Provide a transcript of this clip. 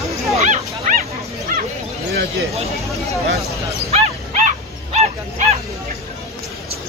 আছে।